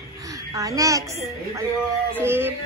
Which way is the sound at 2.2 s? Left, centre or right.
Centre.